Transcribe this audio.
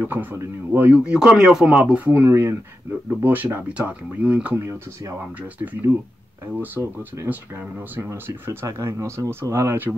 You'll come for the new. Well, you come here for my buffoonery and the bullshit I be talking, but you ain't come here to see how I'm dressed. If you do, hey, what's up? Go to the Instagram, you know what I'm saying? You want to see the fits I got, you know what I'm saying? What's up? Holla at your